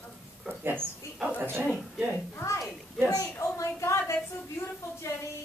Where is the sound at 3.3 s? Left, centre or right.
Left.